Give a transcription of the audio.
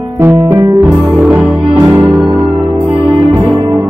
(no speech)